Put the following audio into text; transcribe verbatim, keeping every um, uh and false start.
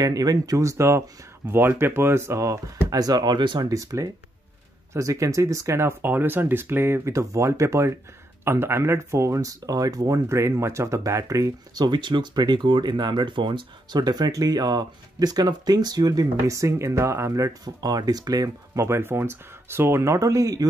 Can even choose the wallpapers uh, as are always on display. So as you can see, this kind of always on display with the wallpaper on the AMOLED phones, uh, it won't drain much of the battery, so which looks pretty good in the AMOLED phones. So definitely uh, this kind of things you will be missing in the AMOLED uh, display mobile phones. So not only you